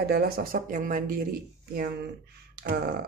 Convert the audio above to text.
Adalah sosok yang mandiri, yang